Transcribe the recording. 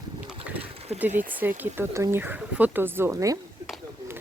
Подивіться, які тут у них фотозони.